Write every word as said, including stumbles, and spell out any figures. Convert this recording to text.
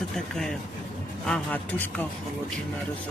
Таке? Ага, тушка охолоджена.